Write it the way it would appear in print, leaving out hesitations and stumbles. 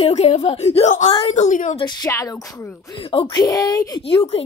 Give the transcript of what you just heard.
Okay, no, I'm the leader of the Shadow Crew, okay? You can